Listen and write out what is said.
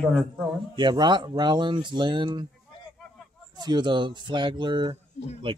Yeah, Rollins, Lynn, a few of the Flagler, like.